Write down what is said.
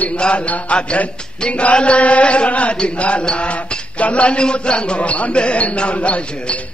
Dingala again. Dingala rona dingala. Kalani mutsango ambe na ulaje.